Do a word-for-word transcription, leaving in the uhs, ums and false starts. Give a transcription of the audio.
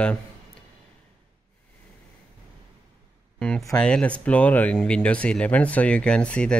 File Explorer in Windows eleven. So you can see that.